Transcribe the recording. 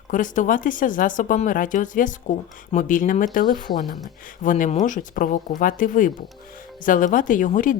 Користуватися засобами радіозв'язку, мобільними телефонами. Вони можуть спровокувати вибух, заливати його рідиною.